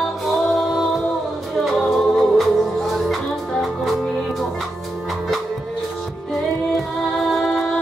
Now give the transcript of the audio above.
Amo, Dios. Canta conmigo. Te